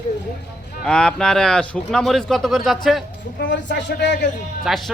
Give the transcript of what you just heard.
আপনার শুকনা মরিচ কত করে যাচ্ছে? শুকনো মরিচ 400 টাকা কেজি। 400।